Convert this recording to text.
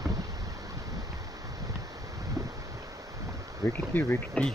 Rickety rickety.